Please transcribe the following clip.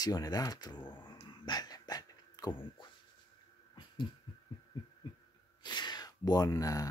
Ed altro, belle, belle, comunque. Buon.